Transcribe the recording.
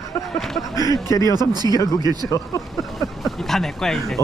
캐리어 3층에 하고 계셔. 다 내 거야 이제.